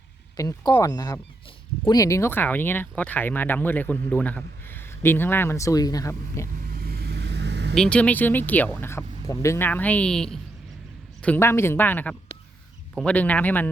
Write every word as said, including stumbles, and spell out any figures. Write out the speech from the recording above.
เป็นก้อนนะครับ คุณเห็นดินขาวๆอย่างเงี้ยนะพอไถมาดำมืดเลยคุณดูนะครับ ดินข้างล่างมันซุยนะครับ เนี่ย ดินชื้นไม่ชื้นไม่เกี่ยวนะครับ ผมดึงน้ำให้ถึงบ้างไม่ถึงบ้างนะครับ ผมก็ดึงน้ำให้มัน